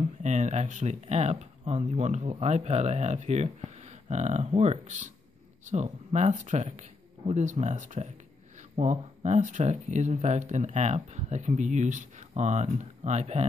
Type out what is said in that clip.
And actually app on the wonderful iPad I have here works. So, MathTrek. What is MathTrek? Well, MathTrek is in fact an app that can be used on iPad.